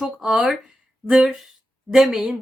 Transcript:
Çok ağırdır demeyin.